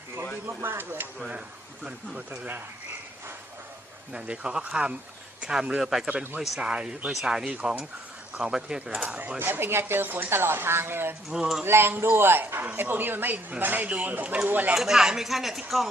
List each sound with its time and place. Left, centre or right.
0.5 s speech: right
4.1 s speech: centre
9.4 s speech: right
11.2 s speech: centre
11.6 s speech: right
14.7 s speech: centre